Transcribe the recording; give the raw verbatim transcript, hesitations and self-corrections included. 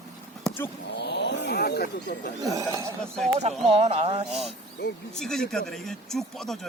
쭉. 어, 잠깐만. 아, 씨. 찍으니까 그래. 이게 쭉 뻗어줘요.